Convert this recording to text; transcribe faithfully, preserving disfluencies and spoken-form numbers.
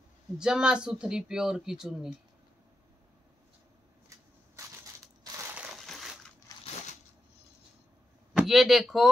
जमा सुथरी प्योर की चुन्नी। ये देखो।